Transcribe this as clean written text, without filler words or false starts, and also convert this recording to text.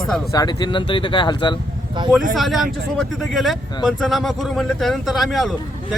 आलो. 3:30 नंतर इथं काय हालचाल? पोलीस आले आमच्या सोबत, तिथे गेले, पंचनामा करू म्हणले, त्यानंतर आम्ही आलो.